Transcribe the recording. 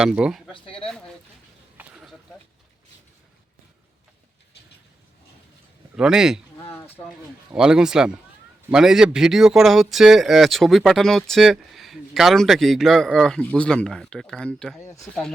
জানবো। রনি, ওয়ালাইকুম আসসালাম। মানে এই যে ভিডিও করা হচ্ছে, ছবি পাঠানো হচ্ছে, কারণটা কি এগুলো বুঝলাম না, এটা কাহিনীটা।